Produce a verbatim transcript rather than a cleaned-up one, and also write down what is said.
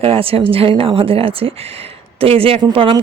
আছে আমি জানি না, আমাদের আছে। তো এই যে এখন প্রণাম।